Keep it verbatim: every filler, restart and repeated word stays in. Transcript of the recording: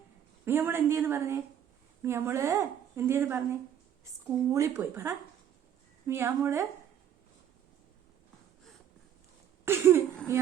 മിയാമോള് എന്ത് ചെയ്യുന്നു പറഞ്ഞേ? മിയാമോള് എന്ത് ചെയ്യുന്നു പറഞ്ഞേ? സ്കൂളിൽ പോയി പറ മിയാമോള്.